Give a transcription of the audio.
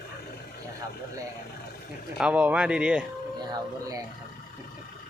อย่าขับรถแรงกันนะครับ เอาบอกมาดี อย่าขับรถแรงครับ